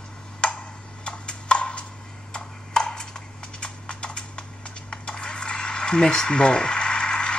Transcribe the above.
Mestbal.